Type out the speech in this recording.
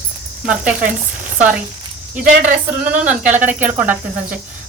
ಮರ್ತೆ friends, ಸಾರಿ. ಇದೆರಡರ ಹೆಸರು ನಾನು ಕೆಳಗಡೆ ಕೇಳ್ಕೊಂಡು ಹಾಕ್ತೀನಿ ಸಂಜೆ.